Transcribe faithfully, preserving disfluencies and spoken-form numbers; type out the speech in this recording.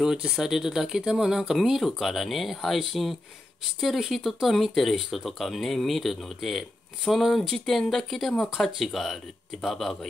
表示されるだけでもなんか見るからね、配信してる人と見てる人とかね、見るので、その時点だけでも価値があるってババアが。